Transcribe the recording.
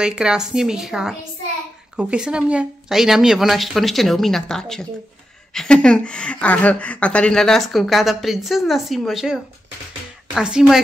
Tady krásně míchá. Koukej se na mě. Tady na mě, on ještě neumí natáčet. A tady na nás kouká ta princezna Simo, že jo? A Simo, jak